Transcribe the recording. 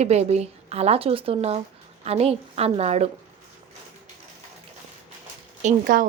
Baby అలా చూస్తున్నావు అని అన్నాడు. ఇంకా.